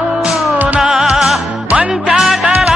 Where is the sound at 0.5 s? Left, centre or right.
Right.